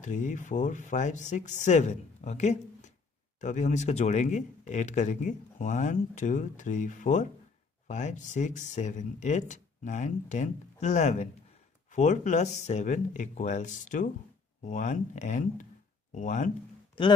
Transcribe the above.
3 4 5 6 7। Okay, तो अभी हम इसको जोड़ेंगे, ऐड करेंगे। 1 2 3 4 5 6 7 8 9 10 11। 4 plus 7 equals to 1 and 1 11।